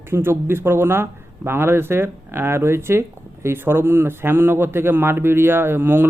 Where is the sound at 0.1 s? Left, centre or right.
Right.